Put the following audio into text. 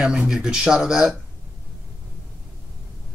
I can get a good shot of that.